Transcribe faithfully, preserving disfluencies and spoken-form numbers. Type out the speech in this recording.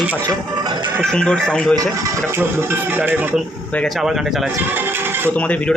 পাচ্ছ, খুব সুন্দর সাউন্ড হয়েছে। এটা পুরো ব্লুটুথ স্পিকারের মতন হয়ে গেছে। আবার গানটা চালাচ্ছি। তো তোমাদের ভিডিওটা।